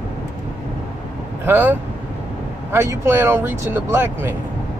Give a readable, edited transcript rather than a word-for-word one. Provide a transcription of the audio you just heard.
Huh? How you plan on reaching the black man?